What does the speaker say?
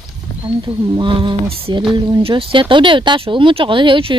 Ăn thu mà xé luôn cho xé tối đều ta số muốn cho có thể.